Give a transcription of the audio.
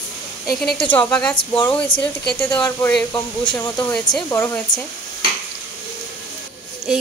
এখানে একটা জবা গাছ বড় হয়েছিল, তো কেটে দেওয়ার পরে এরকম বুশের মতো হয়েছে, বড় হয়েছে। এই।